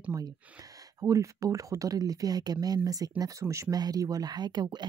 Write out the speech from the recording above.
مَيّة. والخضار اللي فيها كمان ماسك نفسه مش مهري ولا حاجة.